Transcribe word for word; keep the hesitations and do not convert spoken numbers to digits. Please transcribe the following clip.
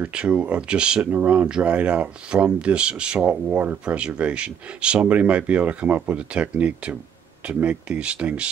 Or two of just sitting around dried out from this salt water preservation. Somebody might be able to come up with a technique to, to make these things.